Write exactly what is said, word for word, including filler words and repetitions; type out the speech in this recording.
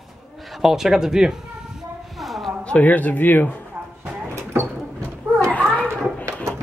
Oh, check out the view. So here's the view.